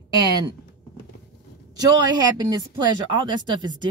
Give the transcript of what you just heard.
And joy, happiness, pleasure, all that stuff is different.